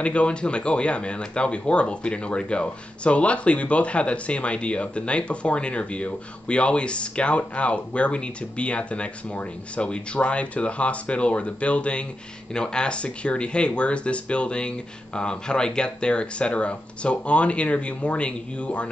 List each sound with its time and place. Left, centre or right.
0.0 s speech: left